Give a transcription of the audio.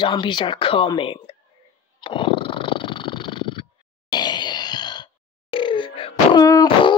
Zombies are coming.